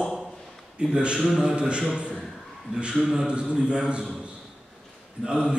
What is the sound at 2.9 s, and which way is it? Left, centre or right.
Speech, centre.